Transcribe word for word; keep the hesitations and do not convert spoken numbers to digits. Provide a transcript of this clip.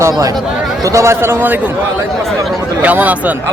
ভাই, তোতা ভাই, আসসালামু আলাইকুম, কেমন আছেন?